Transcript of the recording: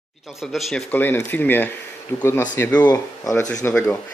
Witam serdecznie w kolejnym filmie. Długo nas nie było, ale coś nowego.